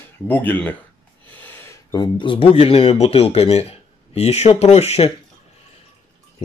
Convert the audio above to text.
Бугельных. С бугельными бутылками еще проще.